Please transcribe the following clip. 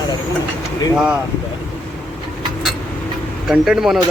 हा, कंटेंट बनवता.